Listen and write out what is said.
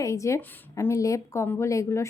এই যে আমি লেপ কম্বল এগুলো।